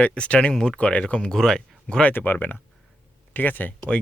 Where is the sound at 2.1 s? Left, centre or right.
Left.